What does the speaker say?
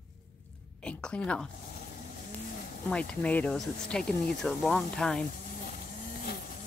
And clean off my tomatoes. It's taken these a long time.